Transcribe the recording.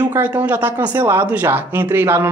O cartão já tá cancelado já. Entrei lá no